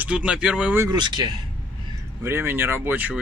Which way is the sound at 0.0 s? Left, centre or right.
Centre.